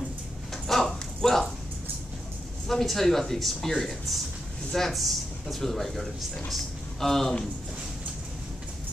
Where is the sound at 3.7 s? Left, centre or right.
Centre.